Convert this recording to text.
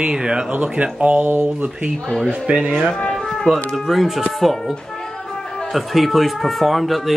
Media are looking at all the people who's been here. Look, the room's just full of people who's performed at the